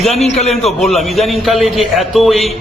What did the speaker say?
ইদানিংকালে আমি তো বললাম, ইদানিংকালে যে এত এই